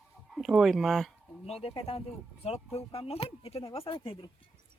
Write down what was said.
ઓયમાં. ન દેખાય ત્યાં સુધી ઝડપ થયું કામ ન થાય ને, એટલે મેં વસારે થઈ ગયું.